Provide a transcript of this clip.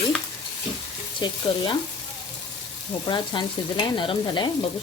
Check करूया. भोपळा छान शिजला आहे, नरम झाला आहे, बघू.